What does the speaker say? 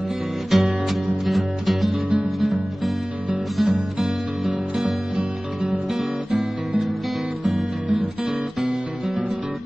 (no speech)